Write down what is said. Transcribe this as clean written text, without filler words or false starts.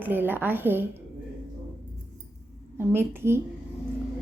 घेतलेला आहे. मेथी.